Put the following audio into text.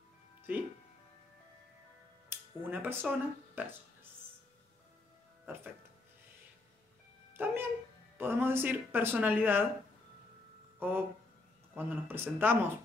¿Sí? Una persona, personas. Perfecto. También podemos decir personalidad o cuando nos presentamos.